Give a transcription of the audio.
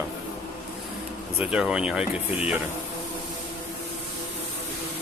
Затягування гайки фільєри.